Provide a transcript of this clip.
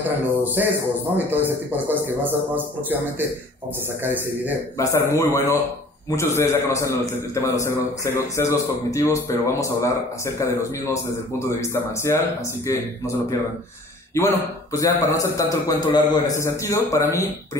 Entran los sesgos, ¿no? Y todo ese tipo de cosas que próximamente vamos a sacar ese video. Va a estar muy bueno. Muchos de ustedes ya conocen el tema de los sesgos cognitivos, pero vamos a hablar acerca de los mismos desde el punto de vista marcial, así que no se lo pierdan. Y bueno, pues ya para no hacer tanto el cuento largo en ese sentido, para mí,